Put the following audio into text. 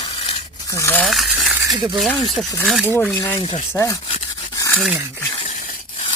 Так. І добиваємося, щоб воно було рівненьке, все рівненьке.